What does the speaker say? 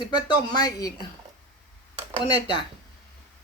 สิไปต้มไม่อีก มื้อนี้จ้ะ